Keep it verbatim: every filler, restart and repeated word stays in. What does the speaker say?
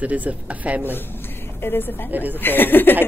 It is a, a family. It is a family. It is a family. Take